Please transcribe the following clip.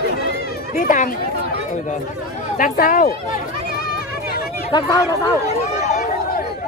Đi thẳng. Ôi giời. Đằng sau. Đằng sau, đằng sau.